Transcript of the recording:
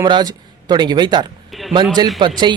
காமராஜ் தொடங்கி வைத்தார். மஞ்சள், பச்சை,